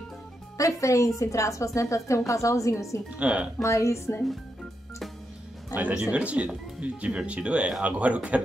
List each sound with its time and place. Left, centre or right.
0.6 s a woman's voice: left
3.2 s speech: centre
3.6 s a woman's voice: left
5.8 s speech: right